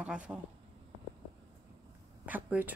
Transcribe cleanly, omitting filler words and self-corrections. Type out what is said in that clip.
나가서 밖을.